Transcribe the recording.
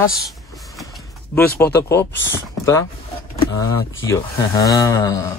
Dois porta-copos, tá? Aqui, ó.